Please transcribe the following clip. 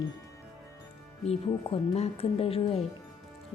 มีผู้คนมากขึ้นเรื่อยๆ